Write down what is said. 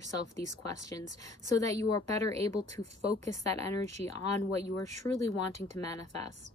Yourself these questions so that you are better able to focus that energy on what you are truly wanting to manifest.